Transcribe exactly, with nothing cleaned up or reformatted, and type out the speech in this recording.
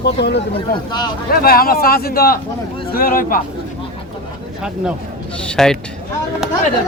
কত হলে দেবেন? এ ভাই, আমরা চাচ্ছি তো দুয়ের ওই পা। ষাট নাও। ষাট।